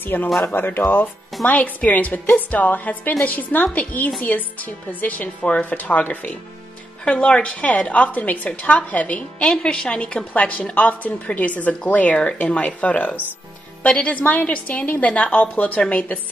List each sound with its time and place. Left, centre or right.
0.0 s a woman's voice: left
1.4 s a woman's voice: left